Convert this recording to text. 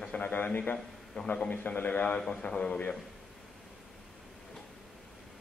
Académica, es una comisión delegada del Consejo de Gobierno.